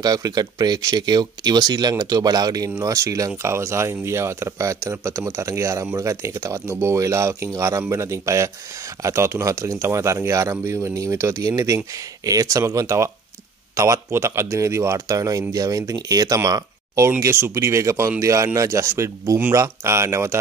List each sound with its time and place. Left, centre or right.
0.0 s speech: right
2.7 s speech: right